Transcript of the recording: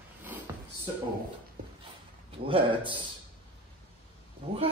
So let's, what?